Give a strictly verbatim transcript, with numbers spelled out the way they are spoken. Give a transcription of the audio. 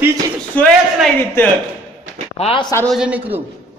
तिची सोयच नाही तिथं. हा सार्वजनिक रूम.